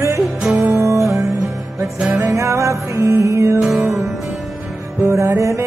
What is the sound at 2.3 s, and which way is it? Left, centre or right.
Music, right.